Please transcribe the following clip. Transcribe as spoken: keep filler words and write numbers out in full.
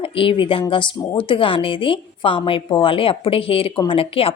ఈ విధంగా స్మూత్గా అనేది ఫామ్ అయిపోవాలి. అప్పుడే హెయిర్కు మనకి.